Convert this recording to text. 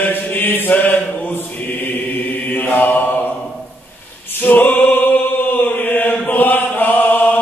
Večný sen usínam. Čujem plakať.